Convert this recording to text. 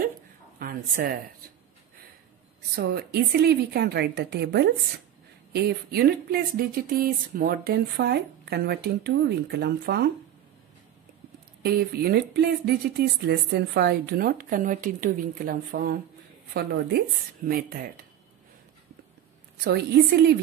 Answer. So easily we can write the tables. If unit place digit is more than 5, convert into vinculum form. If unit place digit is less than 5, do not convert into vinculum form. Follow this method. So easily we